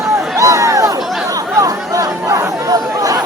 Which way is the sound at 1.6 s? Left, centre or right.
Right.